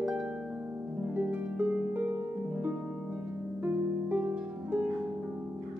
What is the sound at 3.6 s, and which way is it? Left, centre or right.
Harp, right.